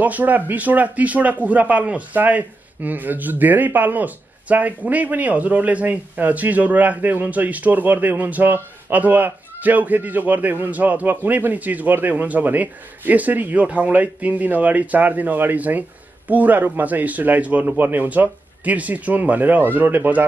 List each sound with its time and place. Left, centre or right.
0.0 s a man's voice: centre